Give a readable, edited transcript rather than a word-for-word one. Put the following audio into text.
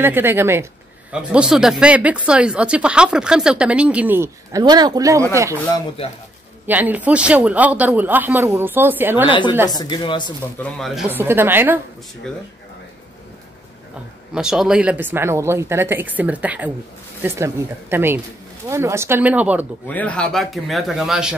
كده يا جمال. بصوا دفايه big size قطيفة حفر ب 85 جنيه، ألوانها كلها متاحة. كلها متاحة. يعني الفوشيا والاخضر والأحمر والرصاصي ألوانها كلها. بس تجيبي مقاس البنطلون معلش. بصوا كده معانا. بص كده. ما شاء الله يلبس معانا والله 3 X مرتاح قوي. تسلم إيدك. تمام. ألوان وأشكال منها برضو. ونلحق بقى الكميات يا جماعة عشان.